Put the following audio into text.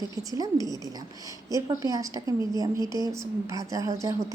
রেখেছিলাম দিয়ে দিলাম। এরপর পেঁয়াজটাকে মিডিয়াম হিটে ভাজা ভাজা হতে।